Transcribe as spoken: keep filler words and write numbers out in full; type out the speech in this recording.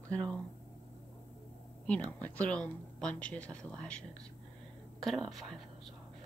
Little, you know, like little bunches of the lashes. Cut about five of those off.